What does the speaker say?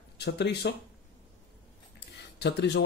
3600. 3600.